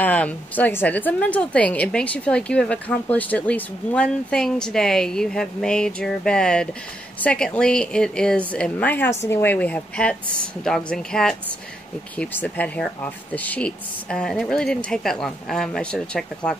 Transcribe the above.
So like I said, it's a mental thing. It makes you feel like you have accomplished at least one thing today. You have made your bed. Secondly, it is, in my house anyway, we have pets, dogs and cats. It keeps the pet hair off the sheets. And it really didn't take that long. I should have checked the clock.